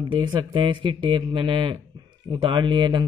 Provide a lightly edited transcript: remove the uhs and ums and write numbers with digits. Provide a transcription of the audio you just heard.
देख सकते हैं इसकी टेप मैंने उतार ली है ढंग।